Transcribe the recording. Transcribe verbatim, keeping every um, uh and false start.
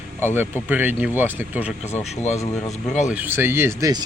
Але попередній власник теж казав, що лазили, розбирались, все є. Десь.